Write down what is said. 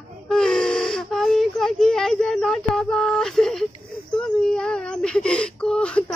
আমি কই কি এই যে 9টা বাজে, তুমি আনে কোথায়?